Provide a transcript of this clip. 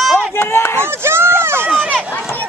Oh, get it! Go, John!